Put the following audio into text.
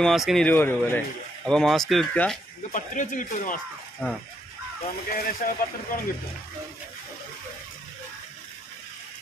മാസ്കിന് 20 രൂപ അല്ലേ? അപ്പോൾ മാസ്ക് വിൽക്കുക. നമുക്ക് 10 രൂപ വെച്ച് കിട്ടും ഒരു മാസ്ക്. ആ. അപ്പോൾ നമുക്ക് ഏകദേശം 10 രൂപയോളം കിട്ടും.